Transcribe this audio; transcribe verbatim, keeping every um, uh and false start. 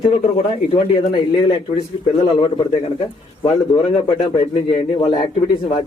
ప్రతి ఒక్కరు కూడా ఇటువంటి ఏదైనా ఇల్లీగల్ యాక్టివిటీస్ పిల్లలు అలవాటు పడితే కనుక వాళ్ళు దూరంగా పెట్టడానికి ప్రయత్నం చేయండి. వాళ్ళ యాక్టివిటీస్ వాచ్.